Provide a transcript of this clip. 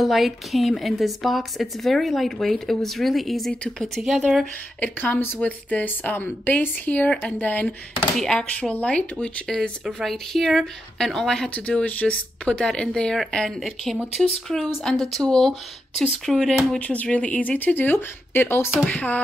The light came in this box. It's very lightweight. It was really easy to put together. It comes with this base here and then the actual light, which is right here. And all I had to do is just put that in there, and it came with two screws and the tool to screw it in, which was really easy to do. It also has